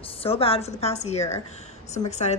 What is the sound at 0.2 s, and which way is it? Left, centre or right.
A woman's voice, left.